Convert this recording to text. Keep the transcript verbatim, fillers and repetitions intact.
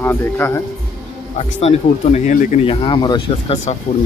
हाँ देखा है, पाकिस्तानी फूड तो नहीं है, लेकिन यहाँ मॉरिशस का सब फूड।